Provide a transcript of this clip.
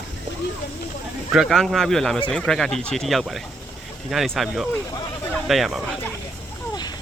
Grab ကားငှားပြီးတော့လာမယ်ဆိုရင် Grab ကဒီအခြေထိရောက်ပါတယ်ဒီညနေစပြီးတော့တက်ရမှာပါ။